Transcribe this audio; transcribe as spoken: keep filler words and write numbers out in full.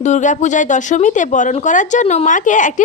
দুর্গাপূজায় দশমীতে বরণ করার জন্য মাকে একটি।